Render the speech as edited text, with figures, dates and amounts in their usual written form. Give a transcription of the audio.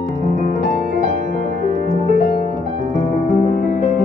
(no speech)